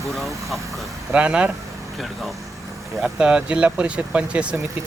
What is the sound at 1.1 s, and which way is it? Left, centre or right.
Speech, centre.